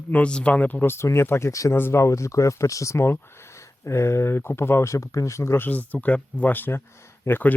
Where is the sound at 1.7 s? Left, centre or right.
Left.